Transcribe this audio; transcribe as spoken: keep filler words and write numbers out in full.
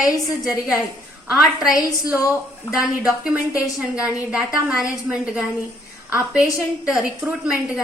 Trials జరిగాయి. ఆ ట్రయల్స్లో దాని డాక్యుమెంటేషన్ కానీ, డేటా మేనేజ్మెంట్ కానీ, ఆ పేషెంట్ రిక్రూట్మెంట్.